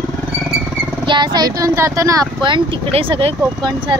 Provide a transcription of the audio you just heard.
या साईडून जातो ना आपण, तिकडे सगळे कोकण.